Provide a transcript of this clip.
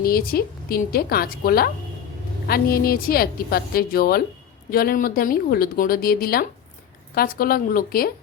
নিয়েছি 3টে কাঁচকলা আর নিয়ে নিয়েছি একটি পাত্রে জল। জলের মধ্যে আমি হলুদ গুঁড়ো দিয়ে দিলাম। কাঁচকলাগুলোকে।